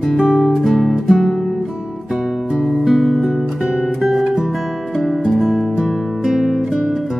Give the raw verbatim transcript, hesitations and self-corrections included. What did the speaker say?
(no speech)